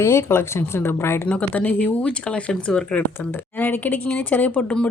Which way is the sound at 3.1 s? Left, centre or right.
Left.